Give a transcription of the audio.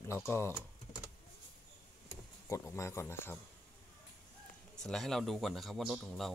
เราก็ กดออกมาก่อนนะครับ เสร็จแล้วให้เราดูก่อนนะครับว่ารถของเรา